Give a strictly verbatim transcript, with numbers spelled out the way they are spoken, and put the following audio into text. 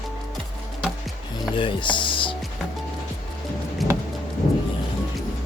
Ayan guys. Ayan.